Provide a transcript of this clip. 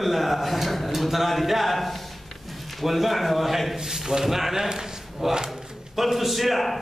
المترادفات والمعنى واحد، والمعنى واحد. قلت السلع.